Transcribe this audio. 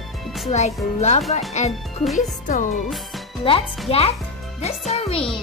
It's like lava and crystals. Let's get the syringe.